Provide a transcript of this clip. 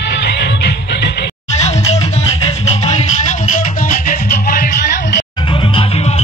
(no speech)